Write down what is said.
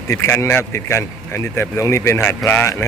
ติดกันนะครับติดกัน อันนี้แต่ตรงนี้เป็นหาดพระนะ